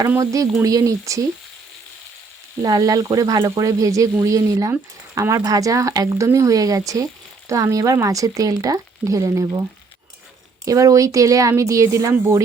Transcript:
তার মধ্যেই গুঁড়িয়ে নিচ্ছি, লাল লাল করে ভালো করে ভেজে গুঁড়িয়ে নিলাম। আমার ভাজা একদমই হয়ে গেছে। তো আমি এবার মাছের তেলটা ঢেলে নেব। এবার ওই তেলে আমি দিয়ে দিলাম বড়ি।